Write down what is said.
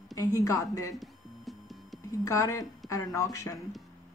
And he got it. He got it at an auction.